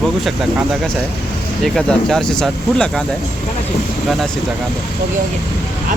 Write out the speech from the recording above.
बघू शकता कांदा कसा आहे, 1460. कुठला कांदा आहे? गणाशीचा कांदा. Okay okay.